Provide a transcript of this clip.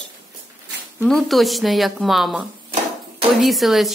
Ну, точно як мама. Повісила.